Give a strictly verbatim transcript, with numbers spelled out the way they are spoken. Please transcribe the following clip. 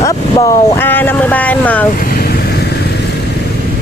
Oppo A năm mươi ba M.